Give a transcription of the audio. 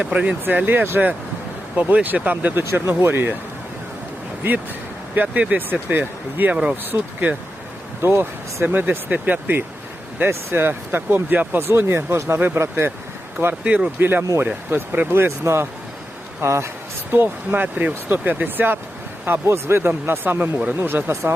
Провінція Леже, поближче там, де до Чорногорії. Від 50 євро в сутки до 75. Десь в такому діапазоні можна вибрати квартиру біля моря. Тобто приблизно 100 метрів, 150 або з видом на саме море. Ну, вже на саме.